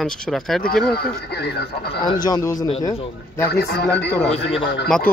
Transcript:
Chiqishaveradi. Qayerdagi bu aka? Andijonda o'ziniki. Dokument siz bilan bitaveradi. Motor.